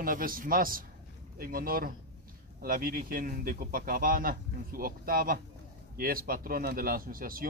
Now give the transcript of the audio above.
Una vez más, en honor a la Virgen de Copacabana, en su octava, que es patrona de la Asociación.